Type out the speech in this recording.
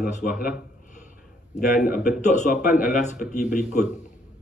Rasuah lah. Dan bentuk suapan adalah seperti berikut.